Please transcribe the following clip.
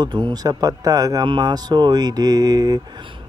Vodun zapata gama soide.